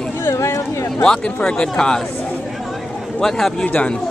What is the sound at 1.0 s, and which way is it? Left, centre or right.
Speech, centre.